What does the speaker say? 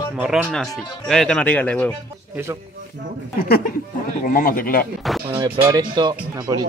Morrón nazi. Está más rica la de huevo. ¿Y eso? Con mamá se claro. Bueno, voy a probar esto. Napolitano.